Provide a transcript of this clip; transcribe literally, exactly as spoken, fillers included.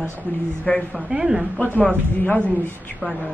School is very far. Eh, no. Portsmouth, the housing is cheaper than.